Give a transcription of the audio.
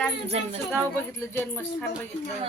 गाव बघितलं, जन्मस्थान बघितलं.